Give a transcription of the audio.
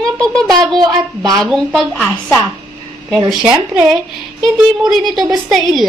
Pagbabago at bagong pag-asa. Pero syempre, hindi mo rin ito basta.